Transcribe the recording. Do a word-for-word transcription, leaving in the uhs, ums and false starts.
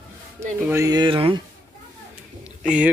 तो भाई ये रहा, ये।